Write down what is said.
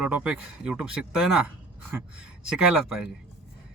Topic YouTube शिकतंय ना, शिकायलाच पाहिजे.